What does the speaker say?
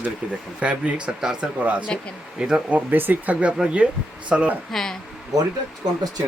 দেখেন ফ্যাব্রিক্স আর টার্সেল করা আছে। দেখেন। এটা বেসিক থাকবে আপনার গিয়ে সালোয়ার। হ্যাঁ। বডিটা কন্ট্রাস্ট।